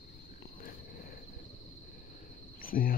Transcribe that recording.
See.